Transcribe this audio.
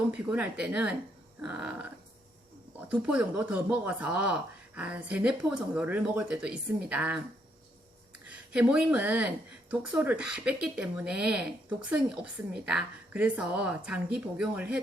좀 피곤할 때는 2포 정도 더 먹어서 한 3, 4포 정도를 먹을 때도 있습니다. 헤모힘은 독소를 다 뺐기 때문에 독성이 없습니다. 그래서 장기 복용을